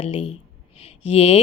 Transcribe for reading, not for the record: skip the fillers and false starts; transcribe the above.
తల్లి. ఏ